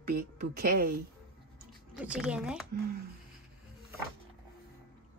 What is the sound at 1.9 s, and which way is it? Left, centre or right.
Speech, centre.